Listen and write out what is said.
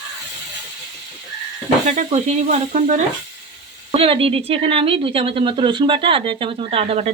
মশলাটা কষিয়ে নিব অনেকক্ষণ ধরে। এবার দিয়ে দিচ্ছি এখানে আমি 2 চামচের মতো রসুন বাটা আর 1.5 চামচের মতো আদা বাটা।